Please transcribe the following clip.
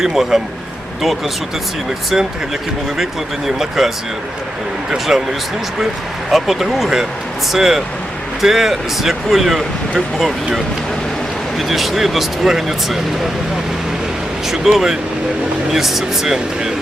Вимогам до консультаційних центрів, які були викладені в наказі Державної служби. А по-друге, це те, з якою любов'ю підійшли до створення центру. Чудове місце в центрі.